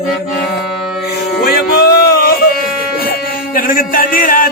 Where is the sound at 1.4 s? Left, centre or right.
Left.